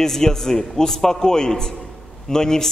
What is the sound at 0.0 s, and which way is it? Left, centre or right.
A man's voice, centre.